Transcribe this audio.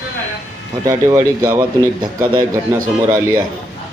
फटाटेवाडी गावातून एक धक्कादायक घटना समोर आली आहे.